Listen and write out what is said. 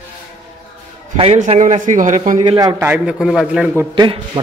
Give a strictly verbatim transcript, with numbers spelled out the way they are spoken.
Final ସାଙ୍ଗମାନେ ଆସିକି ଘରେ ପହଞ୍ଚିଗଲେ। ଆଉ ଟାଇମ୍ ଦେଖନ୍ତୁ, ବାଜିଲାଣି ଗୋଟେ।